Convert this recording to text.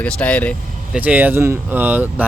Tyre आहे, त्याचे अजून 10.